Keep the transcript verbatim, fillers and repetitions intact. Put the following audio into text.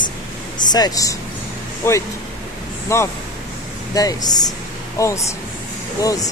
Sete, oito, nove, dez, onze, doze.